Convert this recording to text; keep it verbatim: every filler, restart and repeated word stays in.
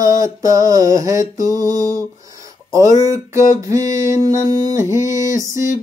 आता है तू, और कभी नन्ही सी।